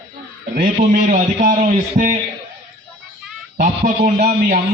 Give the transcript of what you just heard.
రేపు మీరు అధికారం ఇస్తే తప్పకుండా మీ.